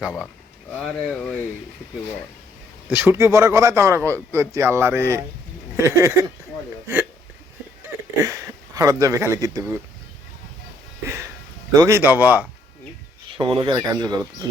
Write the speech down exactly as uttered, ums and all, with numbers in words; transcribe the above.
খাবা? আরে ওই শুক্রবার। তো শুটকি পরের কথাই তো আমরা ক- করছি। আল্লাহ রে, হঠাৎ যাবে খালি কীর্তিপুর তোকেই তো হবা সমনকে ক্যান্সেল করো।